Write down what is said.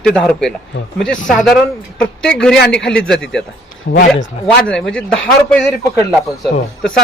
ते 10 रुपयाला. हो. म्हणजे साधारण प्रत्येक घरी अंडी खाल्लीच जाते ती आता. वादच नाही. वाद नाही. म्हणजे 10 रुपये जरी पकडला आपण सर, तर.